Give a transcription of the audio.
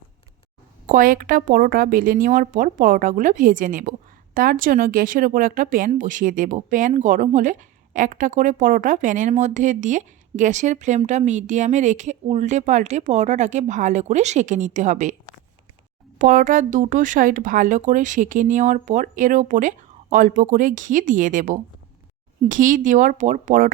কয়েকটা পরোটা বেলে নেওয়ার পর পরোটাগুলো ভেজে নেব। তার জন্য গ্যাসের ওপর একটা প্যান বসিয়ে দেব। প্যান গরম হলে একটা করে পরোটা প্যানের মধ্যে দিয়ে গ্যাসের ফ্লেমটা মিডিয়ামে রেখে উল্টে পাল্টে পরোটাটাকে ভালো করে সেঁকে নিতে হবে। পরোটার দুটো সাইড ভালো করে সেঁকে নেওয়ার পর এর ওপরে অল্প করে ঘি দিয়ে দেব। ঘি দেওয়ার পর পরোটা।